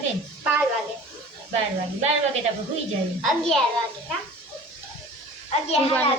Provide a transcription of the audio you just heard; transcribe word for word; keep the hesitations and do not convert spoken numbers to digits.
બેન? બાર વાગે. બાર વાગે. બાર વાગે તો આપણે સુઈ જાય. અગિયાર વાગે કા? અગિયાર. સુવાનું.